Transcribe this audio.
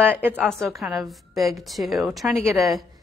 But it's also kind of big too. Trying to get a